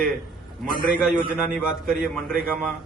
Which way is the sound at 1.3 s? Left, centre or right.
Centre.